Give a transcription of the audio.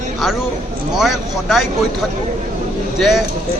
আৰু মই সদায় কৈ থাকোঁ যে।